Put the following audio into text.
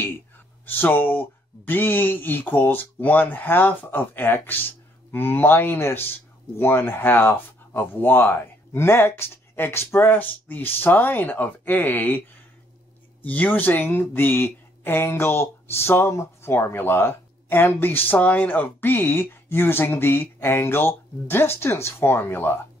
So B equals 1/2 of x minus 1/2 of y. Next, express the sine of A using the angle sum formula and the sine of B using the angle distance formula.